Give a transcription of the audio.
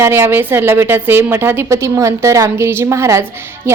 यावेळी सरला बेटाचे मठाधिपती महंत रामगिरीजी महाराज.